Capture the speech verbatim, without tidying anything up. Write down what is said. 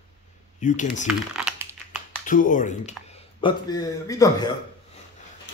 You can see two O-ring, but we, we don't have.